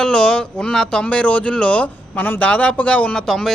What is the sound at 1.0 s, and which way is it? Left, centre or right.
A man's voice, left.